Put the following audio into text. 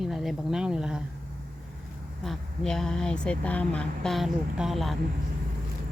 นี่ล่ะได้บักนาวนี่ล่ะค่ะ ฝากยายใส่ตาหมากตาลูกตาหลาน